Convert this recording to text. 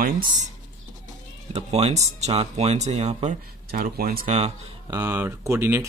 The points, चार points है यहाँ पर, चारों पॉइंट्स का कोऑर्डिनेट।